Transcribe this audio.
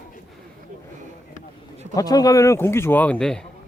과천 가면은 공기 좋아, 근데.